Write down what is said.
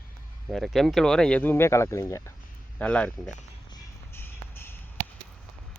வேறு கெமிக்கல் உரம் எதுவுமே கலக்கலைங்க. நல்லா இருக்குங்க.